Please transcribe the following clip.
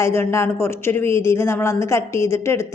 ആയതുകൊണ്ടാണ് കുറച്ചൊരു വീതിയിൽ നമ്മളന്ന് കട്ട് ചെയ്തിട്ട് എടുത്തത്.